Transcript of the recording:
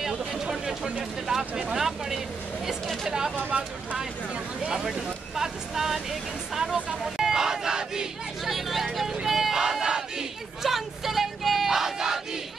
अपने छोटे छोटे इख्तिलाफ में ना पड़े, इसके खिलाफ आवाज़ उठाएं। पाकिस्तान एक इंसानों का मुल्क। आज़ादी, आज़ादी, जंग से लेंगे आज़ादी।